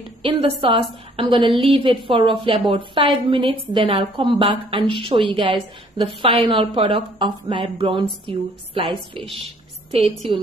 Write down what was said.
In the sauce. I'm going to leave it for roughly about 5 minutes. Then I'll come back and show you guys the final product of my brown stew sliced fish. Stay tuned.